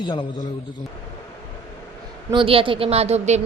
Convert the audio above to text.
জানাবো দলের উদ্যোগে। নদিয়া থেকে মাধব দেব।